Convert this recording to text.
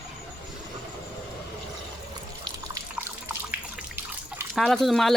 आला तुझा मालक.